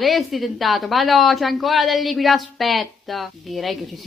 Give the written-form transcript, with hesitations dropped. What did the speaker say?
Resti tentato, ma no, c'è ancora del liquido, aspetta. Direi che ci siamo.